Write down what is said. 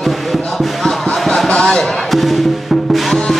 ครับเอาขาไป